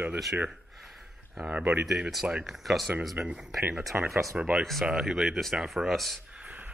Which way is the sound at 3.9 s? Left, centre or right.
Right.